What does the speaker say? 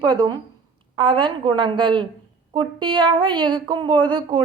அதன் குணங்கள். குட்டியாக இருக்கும்போது கூட.